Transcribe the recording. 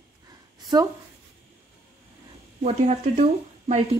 So what you have to do, multiply.